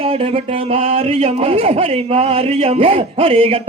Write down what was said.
விட்ட மாரியம்மா அடி மாரியம்மா அடி.